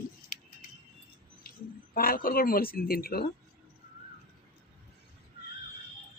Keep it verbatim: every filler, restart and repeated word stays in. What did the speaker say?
పాలకూర కూడా మొలిసింది దీంట్లో.